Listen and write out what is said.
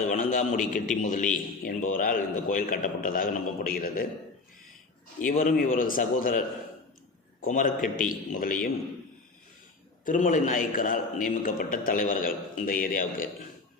வணங்காமுடி கெட்டி முதலி என்பவரால் இந்த கோயில் கட்டப்பட்டதாக நம்பப்படுகிறது. இவரும் இவரது சகோதரர் குமரக்கெட்டி முதலியும் திருமலை நாயக்கரால் நியமிக்கப்பட்ட தலைவர்கள் இந்த ஏரியாவுக்கு.